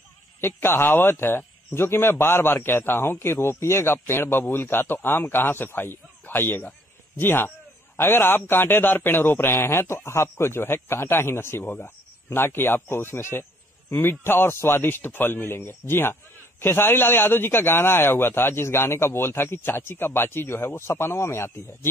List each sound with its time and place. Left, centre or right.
0.4 s a man's voice: left